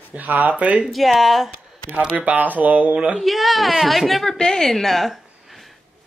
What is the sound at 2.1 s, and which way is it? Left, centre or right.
Speech, right.